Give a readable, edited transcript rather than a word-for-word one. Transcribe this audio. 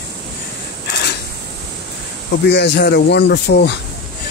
Hope you guys had a wonderful